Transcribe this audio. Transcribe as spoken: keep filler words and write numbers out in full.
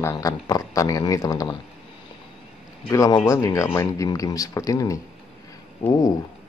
Memenangkan pertandingan ini teman-teman. Gue lama banget nih nggak main game-game seperti ini nih. Uh.